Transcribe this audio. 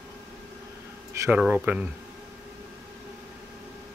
Shutter open.